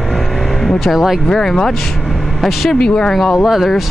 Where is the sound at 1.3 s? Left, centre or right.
Centre.